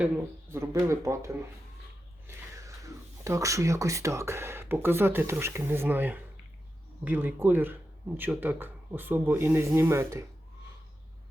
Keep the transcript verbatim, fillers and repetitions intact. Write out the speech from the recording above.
Зробили патину. Так що якось так. Показати трошки не знаю. Білий колір, нічого так особо і не знімете.